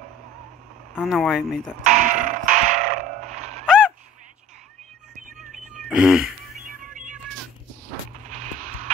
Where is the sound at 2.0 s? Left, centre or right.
Right.